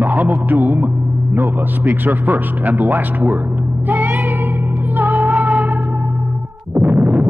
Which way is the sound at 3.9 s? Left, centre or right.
Right.